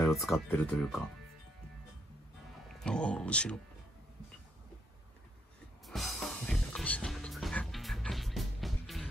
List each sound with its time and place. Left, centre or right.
0.1 s speech: centre
2.8 s speech: centre
5.9 s music: centre